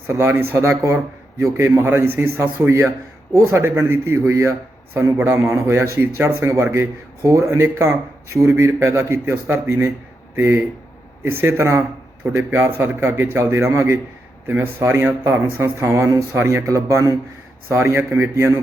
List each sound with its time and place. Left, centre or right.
0.1 s a man's voice: right